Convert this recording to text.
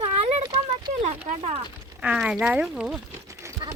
കാലെടുക്കാൻ പറ്റില്ല കേട്ടോ. ആ, എല്ലാവരും പോവാ.